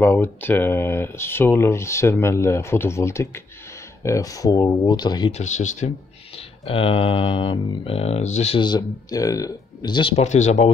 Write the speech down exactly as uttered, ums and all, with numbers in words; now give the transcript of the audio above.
About uh, solar thermal uh, photovoltaic uh, for water heater system. Um, uh, this is uh, this part is about.